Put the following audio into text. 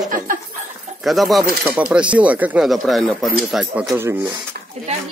Когда бабушка попросила, как надо правильно подметать, покажи мне.